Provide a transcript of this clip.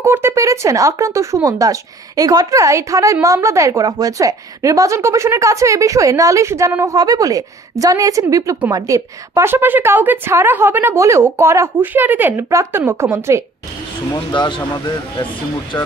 করতে পেরেছেন আক্রান্ত সুমন দাস। এই ঘটনায় থানায় মামলা দায়ের করা হয়েছে। নির্বাচন কমিশনের কাছে এ বিষয়ে নালিশ জানানো হবে বলে জানিয়েছেন বিপ্লব কুমার দেব। পাশাপাশি কাউকে ছাড়া হবে না বলেও কড়া হুঁশিয়ারি দেন প্রাক্তন মুখ্যমন্ত্রী। সুমন দাস আমাদের এসসি মোর্চার।